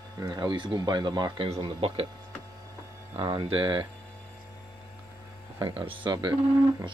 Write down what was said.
At least going by the markings on the bucket. And I think there's